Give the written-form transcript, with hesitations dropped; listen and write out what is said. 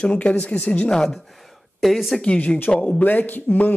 Eu não quero esquecer de nada. É esse aqui, gente, ó, o Black.